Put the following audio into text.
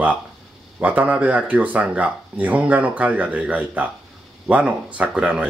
は渡辺昭夫さんが日本画の絵画で描いた和の桜の。